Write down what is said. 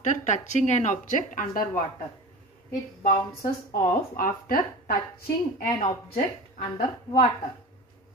Touching an object under water. It bounces off after touching an object under water.